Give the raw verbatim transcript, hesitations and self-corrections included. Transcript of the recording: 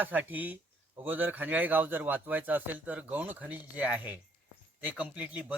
त्यासाठी अगोदर खंजियाळे गाव जर वाचवायचं असेल तर गौण खनिज जे आहे ते कम्प्लिटली बंद.